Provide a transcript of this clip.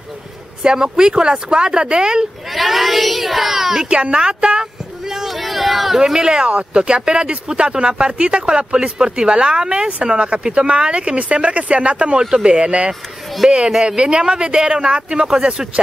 Siamo qui con la squadra del di che annata? 2008, che ha appena disputato una partita con la Polisportiva Lame, se non ho capito male, che mi sembra che sia andata molto bene. Bene, veniamo a vedere un attimo cosa è successo.